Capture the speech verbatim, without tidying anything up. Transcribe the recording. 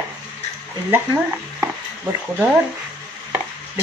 اللحمة بالخضار.